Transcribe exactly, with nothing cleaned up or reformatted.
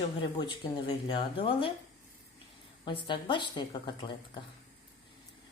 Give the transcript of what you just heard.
Щоб грибочки не виглядували. Ось так, бачите, яка котлетка.